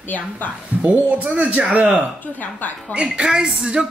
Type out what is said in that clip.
200。哦，真的假的？就200块。一开始就。